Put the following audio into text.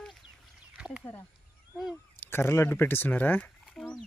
కర్రలు అడ్డు పెట్టిస్తున్నారా?